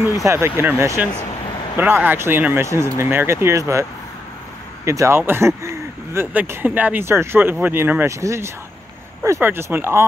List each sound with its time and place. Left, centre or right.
0.1 s speech: right
4.8 s speech: right
5.6 s a sound: right
6.4 s speech: right
9.4 s speech: right